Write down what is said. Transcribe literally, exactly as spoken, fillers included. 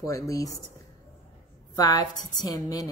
For at least five to ten minutes.